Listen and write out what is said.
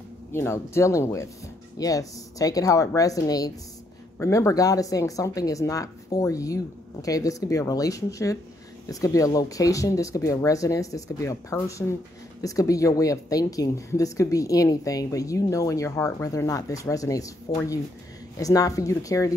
dealing with. Yes, take it how it resonates. Remember, God is saying something is not for you. Okay, this could be a relationship. This could be a location. This could be a residence. This could be a person. This could be your way of thinking. This could be anything, but you know in your heart whether or not this resonates for you. It's not for you to carry